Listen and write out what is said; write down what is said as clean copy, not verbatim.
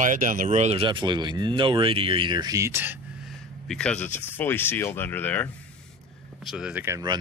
Quiet down the road, there's absolutely no radiator heat because it's fully sealed under there so that they can run.